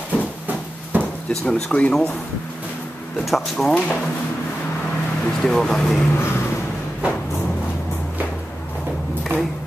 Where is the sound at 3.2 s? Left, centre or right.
Centre.